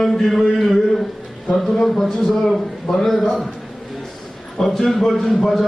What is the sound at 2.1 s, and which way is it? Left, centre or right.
A man's voice, centre.